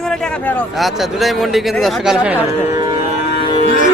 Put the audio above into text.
টাকা ফেরত। আচ্ছা, দুটাই মন্ডি কিন্তু দর্শক কালেকশন।